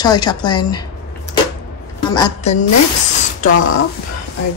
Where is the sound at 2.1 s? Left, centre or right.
Centre.